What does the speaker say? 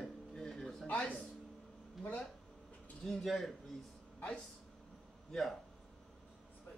Yeah, thank you. Ice? これ Ginger ale, please. Ice? Yeah.